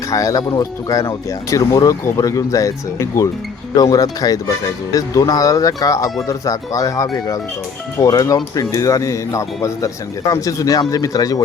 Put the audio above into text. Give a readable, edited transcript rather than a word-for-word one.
खायला पण वस्तू काय नव्हत्या. चिरमुरं खोबरं घेऊन जायचं, गुळ डोंगरात खायत बसायचो. तेच 2000चा काळ अगोदरचा काळ हा वेगळाच होता. पोरांना जाऊन पिंडी आणि नागोबाचं दर्शन घेतलं. आमचे जुने आमच्या मित्राचे.